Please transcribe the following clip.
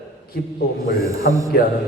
기쁨을 함께하는.